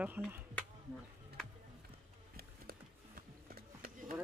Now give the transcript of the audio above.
Qhov no.